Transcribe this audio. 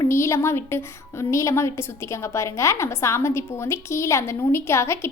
நீளமாக விட்டு சுற்றிக்கோங்க. பாருங்கள், நம்ம சாமந்தி பூ வந்து கீழே அந்த நுனிக்காக.